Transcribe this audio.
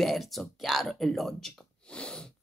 Diverso, chiaro e logico.